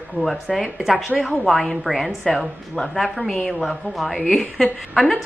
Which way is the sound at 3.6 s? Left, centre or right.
Centre.